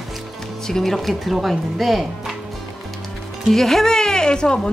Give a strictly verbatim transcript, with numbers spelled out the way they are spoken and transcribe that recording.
지금 이렇게 들어가 있는데 이게 해외에서.